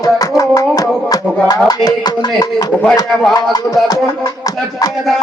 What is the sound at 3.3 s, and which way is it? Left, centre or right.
Music, left.